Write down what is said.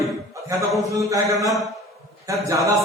आता ह्यात आपण उष्ण काय करणार? ह्यात जादा.